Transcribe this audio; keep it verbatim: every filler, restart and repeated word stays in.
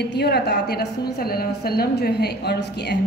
और अताअत रसूल सल्लल्लाहु अलैहि वसल्लम जो है और उसकी अहमियत।